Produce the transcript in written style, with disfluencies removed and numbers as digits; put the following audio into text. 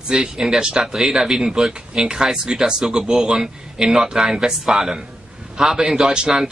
In der Stadt Rheda-Wiedenbrück im Kreis Gütersloh geboren, in Nordrhein-Westfalen. Habe in Deutschland